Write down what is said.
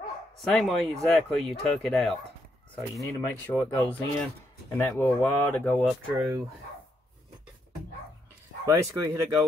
Same way exactly you took it out. So you need to make sure it goes in, and that little wire to go up through. Basically, it'll go